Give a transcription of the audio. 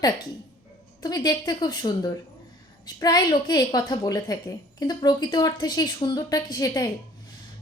কি? তুমি দেখতে খুব সুন্দর, প্রায় লোকে এই কথা বলে থাকে, কিন্তু প্রকৃত অর্থে সেই সুন্দরটা কি সেটাই?